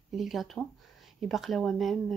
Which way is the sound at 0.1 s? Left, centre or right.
Centre.